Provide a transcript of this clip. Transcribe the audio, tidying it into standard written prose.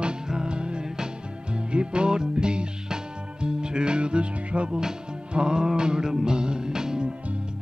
High. He brought peace to this troubled heart of mine.